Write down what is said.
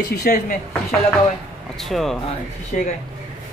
शीशा, इसमें शीशा लगा हुआ है। अच्छा। हाँ, शीशे का है।